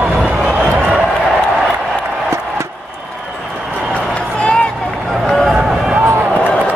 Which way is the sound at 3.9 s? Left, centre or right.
Centre.